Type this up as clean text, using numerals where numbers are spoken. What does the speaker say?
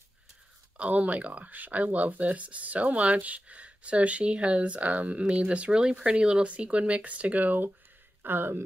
Oh my gosh, I love this so much. So she has made this really pretty little sequin mix to go.